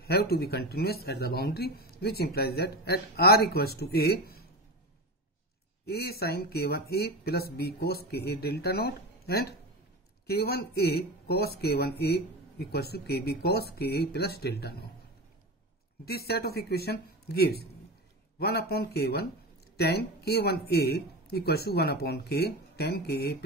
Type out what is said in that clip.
Have to be continuous at the boundary, which implies that at r equals to a, a sin k1a plus b cos ka delta naught and k1a cos k1a equals to kb cos ka plus delta naught. This set of equation gives 1 upon k1 tan k1a equals to 1 upon k tan ka.